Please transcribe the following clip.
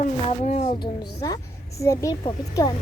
Abone olduğunuzda size bir popit gönder.